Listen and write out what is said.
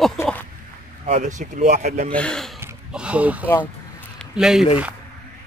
هذا شكل واحد لما يسوي prank. ليث. ليث.